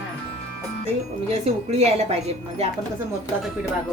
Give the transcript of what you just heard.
ते म्हणजे अशी उकळी यायला पाहिजे, म्हणजे आपण कसं मोदकाचं पीठ.